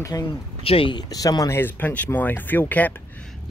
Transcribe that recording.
Thinking, gee, someone has pinched my fuel cap.